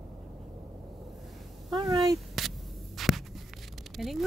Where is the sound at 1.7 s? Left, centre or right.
Centre.